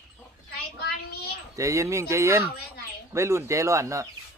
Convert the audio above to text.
ใส่ก้อนมี ใจเย็นมิ่งใจเย็น เอาไว้ใส่ วัยรุ่นใจร้อนเนาะ